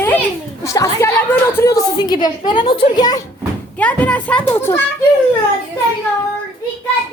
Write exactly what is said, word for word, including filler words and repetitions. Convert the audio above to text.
İşte askerler böyle oturuyordu sizin gibi. Beren otur gel. Gel Beren sen de otur. Dikkat.